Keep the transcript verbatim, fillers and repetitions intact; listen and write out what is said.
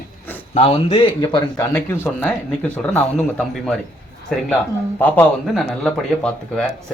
நான் வந்து இங்கே பாருங்க, அன்னைக்கும் சொன்னேன், இன்னைக்கும் சொல்கிறேன், நான் வந்து உங்கள் தம்பி மாதிரி, சரிங்களா? பாப்பா வந்து நான் நல்லபடியாக பார்த்துக்குவேன்.